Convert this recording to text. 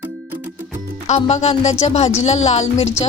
आंबा कांद्याच्या भाजीला लाल मिरच्या.